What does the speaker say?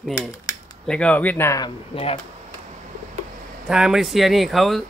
นี่แล้วก็เวียดนามนะครับ ทางมาเลเซียนี่เขา